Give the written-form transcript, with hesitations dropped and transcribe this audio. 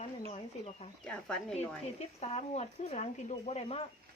ฝันน้อยๆจังซี่บ่คะ จ้าฝันหน่อย ที่13งวดคือหลังที่ลูกบ่ได้มา